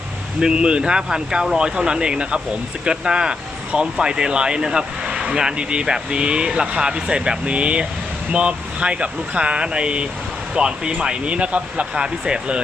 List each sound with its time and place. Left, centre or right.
0.3 s speech: right